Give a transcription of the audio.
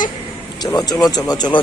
चलो चलो चलो चलो।